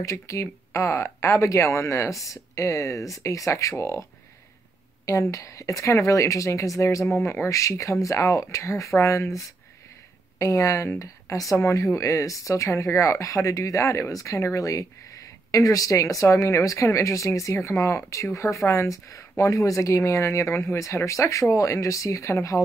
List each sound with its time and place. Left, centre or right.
0.0 s speech: left
5.0 s speech: left